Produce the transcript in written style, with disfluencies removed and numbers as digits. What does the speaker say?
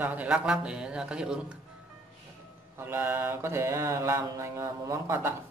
Ta có thể lắc lắc để ra các hiệu ứng, hoặc là có thể làm thành một món quà tặng.